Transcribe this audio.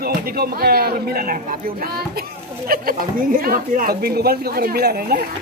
Di ko makarambila na. Pagbinggo, pila. Pagbinggo ba, di ko karambila na.